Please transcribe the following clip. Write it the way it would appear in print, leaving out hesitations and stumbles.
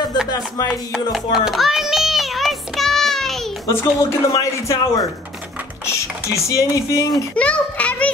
Have the best Mighty uniform. Or me, or Sky. Let's go look in the Mighty Tower. Shh, do you see anything? Nope.